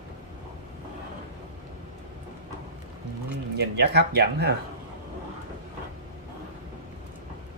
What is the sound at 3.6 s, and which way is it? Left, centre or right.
Speech, right.